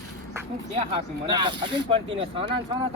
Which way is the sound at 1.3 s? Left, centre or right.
Centre.